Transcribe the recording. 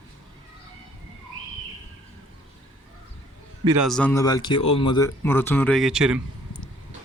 Birazdan da belki olmadı Murat'ın oraya geçerim.